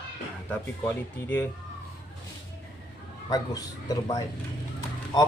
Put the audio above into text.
Tapi kualiti dia bagus, terbaik.